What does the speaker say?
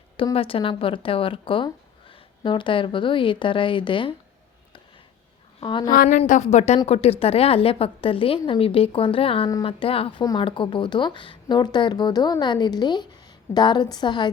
ತುಂಬ ಚೆನ್ನಾಗಿ ಬರುತ್ತೆ ವರ್ಕು. ನೋಡ್ತಾ ಇರ್ಬೋದು, ಈ ಥರ ಇದೆ. On and of button ಕೊಟ್ಟಿರ್ತಾರೆ ಅಲ್ಲೇ ಪಕ್ಕದಲ್ಲಿ. ನಮಗೆ ಬೇಕು ಅಂದರೆ ಆನ್ ಮತ್ತು ಆಫು ಮಾಡ್ಕೋಬೋದು. ನೋಡ್ತಾ ಇರ್ಬೋದು, ನಾನಿಲ್ಲಿ ದಾರದ ಸಹಾಯ.